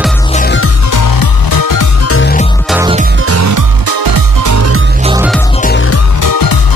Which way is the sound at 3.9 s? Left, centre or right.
Right.